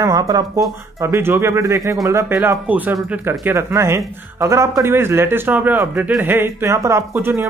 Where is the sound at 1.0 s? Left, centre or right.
Right.